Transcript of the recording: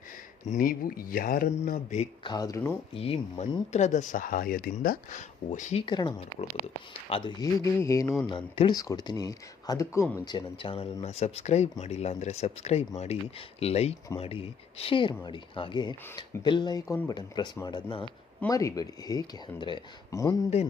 ನೀವು ಯಾರನ್ನ ಬೇಕಾದ್ರೂ ಈ ಮಂತ್ರದ ಸಹಾಯದಿಂದ ವಶೀಕರಣ ಮಾಡ್ಕೊಳ್ಬೋದು. ಅದು ಹೇಗೆ ಏನು ನಾನು ತಿಳಿಸ್ಕೊಡ್ತೀನಿ. ಅದಕ್ಕೂ ಮುಂಚೆ ನನ್ನ ಚಾನಲನ್ನು ಸಬ್ಸ್ಕ್ರೈಬ್ ಮಾಡಿಲ್ಲ ಅಂದರೆ ಸಬ್ಸ್ಕ್ರೈಬ್ ಮಾಡಿ, ಲೈಕ್ ಮಾಡಿ, ಶೇರ್ ಮಾಡಿ, ಹಾಗೆ bell icon button press ಮಾಡೋದನ್ನ ಮರಿಬೇಡಿ. ಹೇಗೆ ಅಂದರೆ ಮುಂದೆ.